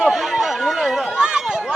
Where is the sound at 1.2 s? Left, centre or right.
Centre.